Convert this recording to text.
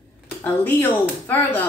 A Leo, Virgo.